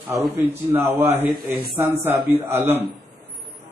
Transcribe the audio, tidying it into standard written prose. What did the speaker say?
आरोपींची नावं आहेत एहसान साबीर आलम.